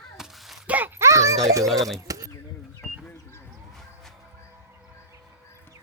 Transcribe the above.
গাড়িতে জায়গা নেই।